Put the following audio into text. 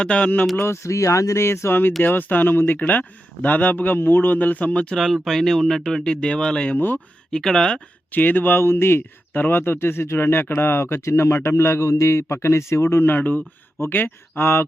వాతావరణంలో శ్రీ ఆంజనేయ స్వామి దేవస్థానం ఉంది. ఇక్కడ దాదాపుగా 300 సంవత్సరాల పైనే ఉన్నటువంటి దేవాలయము. ఇక్కడ చేదు బాగుంది. తర్వాత వచ్చేసి చూడండి, అక్కడ ఒక చిన్న మఠం లాగా ఉంది. పక్కనే శివుడు ఉన్నాడు. ఓకే. ఆ.